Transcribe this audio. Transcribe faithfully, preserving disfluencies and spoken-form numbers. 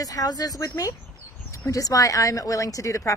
Houses with me, which is why I'm willing to do the property.